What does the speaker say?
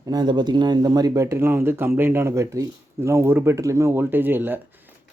ஏன்னா இதை பார்த்திங்கன்னா இந்த மாதிரி பேட்டரிலாம் வந்து கம்ப்ளைண்ட்டான பேட்ரி. இதெல்லாம் ஒரு பேட்டரிலையுமே வோல்டேஜே இல்லை.